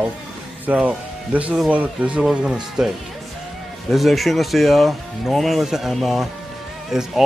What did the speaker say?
So this is what's gonna stay. This is Extreme Garcia, Norman vs. Emma. It's all.